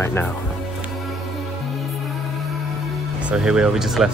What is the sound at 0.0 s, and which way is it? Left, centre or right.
Speech, centre.